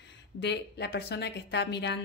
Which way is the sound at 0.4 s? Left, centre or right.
Left.